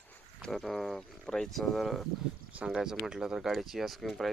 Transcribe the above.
तर प्राईसचं जर सांगायचं म्हटलं तर गाडीची आस्किंग प्राईस.